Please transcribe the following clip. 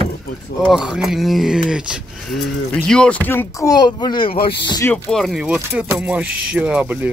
Охренеть! Ёшкин кот, блин, вообще, парни, вот это моща, блин.